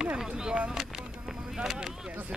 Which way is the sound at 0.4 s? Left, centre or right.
Centre.